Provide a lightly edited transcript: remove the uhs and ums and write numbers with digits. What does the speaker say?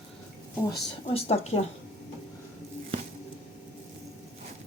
Ось так я.